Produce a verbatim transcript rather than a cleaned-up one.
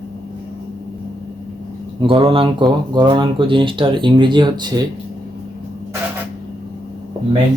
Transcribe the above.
গলনাঙ্ক। গলনাঙ্ক জিনিসটার ইংরেজি হচ্ছে।